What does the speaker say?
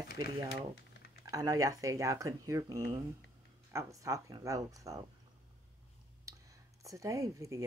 Video, I know y'all said y'all couldn't hear me. I was talking low, so today's video.